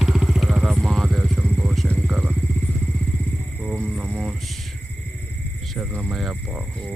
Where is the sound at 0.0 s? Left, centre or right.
Centre.